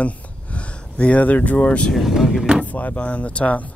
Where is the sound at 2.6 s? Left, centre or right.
Left.